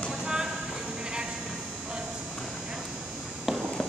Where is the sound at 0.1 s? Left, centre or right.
Centre.